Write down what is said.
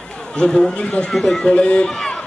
Żeby uniknąć tutaj kolejek.